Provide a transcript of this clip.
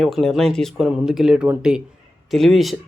ఒక నిర్ణయం తీసుకొని ముందుకెళ్ళేటువంటి తెలివి.